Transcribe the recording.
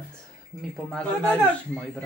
Mi pomaže najviše moj brat.